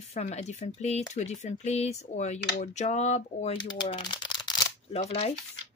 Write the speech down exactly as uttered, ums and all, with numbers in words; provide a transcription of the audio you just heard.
From a different place to a different place, or your job, or your um, love life.